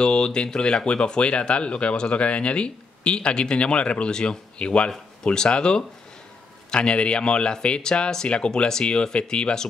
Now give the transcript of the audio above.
Dentro de la cueva, fuera, tal, lo que vosotros queráis añadir. Y aquí tendríamos la reproducción. Igual, pulsado, añadiríamos la fecha, si la cópula ha sido efectiva, su